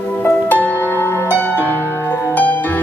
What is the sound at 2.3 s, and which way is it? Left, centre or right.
Music, left.